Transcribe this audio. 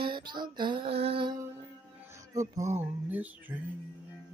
Steps are down upon this train.